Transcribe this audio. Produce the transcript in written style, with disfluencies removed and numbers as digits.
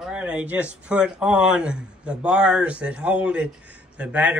All right, I just put on the bars that hold it, the battery.